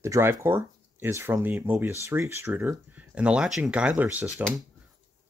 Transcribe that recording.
The drive core is from the Mobius 3 extruder, and the latching guider system